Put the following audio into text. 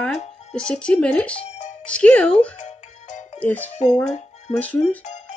To 60 minutes. Skill is 4 mushrooms.